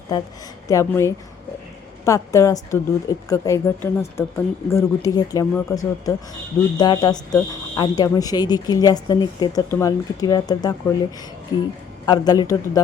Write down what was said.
त्यामुळे पातळ असतं दूध, इतकं काही घट्ट नसतं. पण घरगुती घेतल्यामुळं कसं होतं, दूध दाट असतं आणि त्यामुळे शाई देखील जास्त निघते. तर तुम्हाला मी किती वेळा तर दाखवले की अर्धा लिटर दुधा.